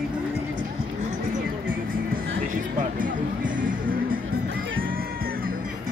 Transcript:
Deși spate.